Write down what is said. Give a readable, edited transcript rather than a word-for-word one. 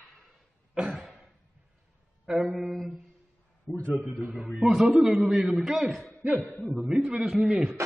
Hoe zat dit ook alweer? Hoe zat het ook alweer in elkaar? Ja, dat weten we dus niet meer.